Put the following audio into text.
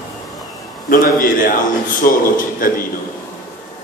Non avviene a un solo cittadino.